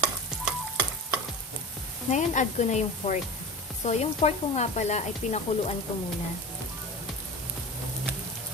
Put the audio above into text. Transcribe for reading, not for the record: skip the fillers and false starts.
Ngayon, add ko na yung pork. So, yung pork ko nga pala ay pinakuluan ko muna.